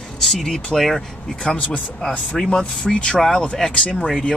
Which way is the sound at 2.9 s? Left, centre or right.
Centre.